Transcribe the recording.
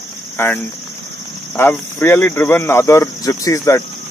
And I've really driven other Gypsies that